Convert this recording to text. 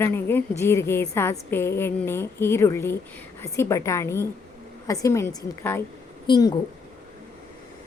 ಒಗ್ಗರಣೆಗೆ ಜೀರಿಗೆ, ಸಾಸಿವೆ, ಎಣ್ಣೆ, ಈರುಳ್ಳಿ, ಹಸಿ ಬಟಾಣಿ, ಹಸಿಮೆಣಸಿನ್ಕಾಯಿ, ಇಂಗು.